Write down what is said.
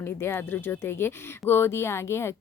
ಅದ್ರ ಜೊತೆಗೆ ಗೋಧಿ ಹಾಗೆ.